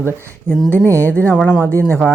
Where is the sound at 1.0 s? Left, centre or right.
Left.